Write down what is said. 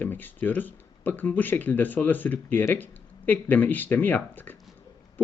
Eklemek istiyoruz. Bakın, bu şekilde sola sürükleyerek ekleme işlemi yaptık.